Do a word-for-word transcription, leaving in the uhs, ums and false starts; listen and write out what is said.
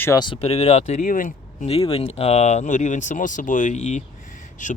Часу перевіряти рівень, рівень, а, ну, рівень само собою, і щоб